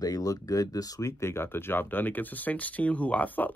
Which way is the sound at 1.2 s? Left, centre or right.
Left.